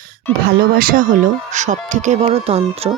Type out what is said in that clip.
ভালোবাসা হলো সবথেকে বড় তন্ত্র।